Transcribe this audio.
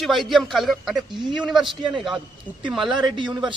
వైద్యం అంటే ఈ యూనివర్సిటీ అనే కాదు, ఉట్టి మల్లారెడ్డి యూనివర్సిటీ.